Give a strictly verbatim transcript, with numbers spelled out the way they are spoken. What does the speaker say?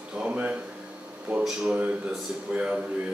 Tome. Počelo je da se pojavljuje.